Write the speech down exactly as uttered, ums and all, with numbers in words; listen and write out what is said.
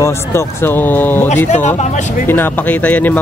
Vostok. So dito, pinapakita yan ni Ma'am.